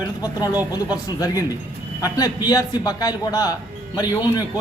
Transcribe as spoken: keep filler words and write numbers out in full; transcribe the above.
వినతిపత్రంలో పొందుపరచడం జరిగింది. అట్లనే పీఆర్సీ బకాయిలు కూడా మరి ఇవ్వమని మేము.